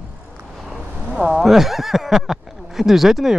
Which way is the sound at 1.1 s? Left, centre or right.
Centre.